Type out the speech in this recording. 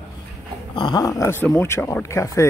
That's the Mocha Art Cafe.